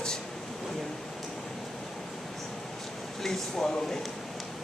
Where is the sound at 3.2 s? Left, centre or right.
Centre.